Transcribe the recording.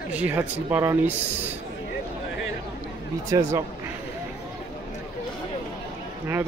جهة البرانيس بتازة. هذا.